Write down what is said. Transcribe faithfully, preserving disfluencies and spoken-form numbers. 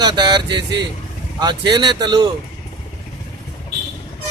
తయారు చేసి ఆ చేనేతలు.